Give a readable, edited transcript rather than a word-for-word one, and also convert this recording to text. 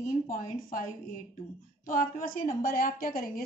3.582। तो आपके पास ये नंबर है, आप क्या करेंगे?